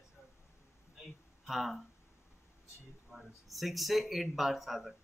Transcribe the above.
नहीं। हाँ, 6 से 8 बार्स आ सकता।